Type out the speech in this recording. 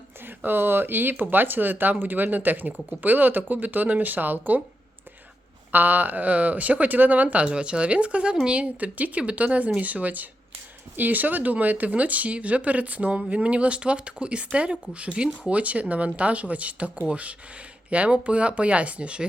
О, і побачили там будівельну техніку. Купили отаку бетономішалку. А ще хотіли навантажувач, але він сказав: ні, тільки бетонозмішувач. І що ви думаєте, вночі, вже перед сном, він мені влаштував таку істерику, що він хоче навантажувач також. Я йому поясню, що